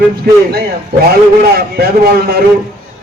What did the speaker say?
కి వాళ్ళు కూడా పేదవాళ్ళు ఉన్నారు.